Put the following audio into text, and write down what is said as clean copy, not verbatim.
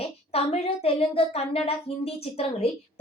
തമിഴ്, തെലുങ്ക്, കന്നഡ, ഹിന്ദി ചിത്രങ്ങളിൽ.